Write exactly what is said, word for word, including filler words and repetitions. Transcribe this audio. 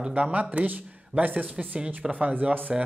Da matriz vai ser suficiente para fazer o acesso.